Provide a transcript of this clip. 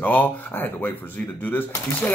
All. I had to wait for Z to do this. He said